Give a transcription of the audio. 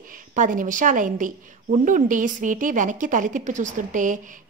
10 నిమిషాలైంది. ఉండుండి Sweety వెనక్కి తల తిప్పి చూస్తుంటే.